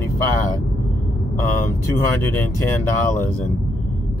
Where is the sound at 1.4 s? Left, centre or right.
Centre.